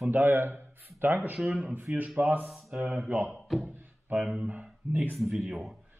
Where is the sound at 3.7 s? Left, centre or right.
Right.